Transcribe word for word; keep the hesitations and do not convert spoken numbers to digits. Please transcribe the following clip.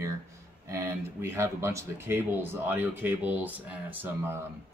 Here, and we have a bunch of the cables, the audio cables, and some um,